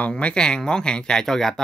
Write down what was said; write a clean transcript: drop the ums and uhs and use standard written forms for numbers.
Còn mấy cái món hàng xài cho gà.